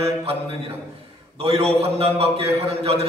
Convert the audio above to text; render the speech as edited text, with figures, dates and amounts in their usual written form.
받느니라. 너희로 환난 받게 하는 자들은.